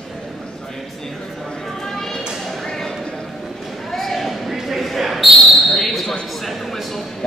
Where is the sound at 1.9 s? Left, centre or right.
Centre.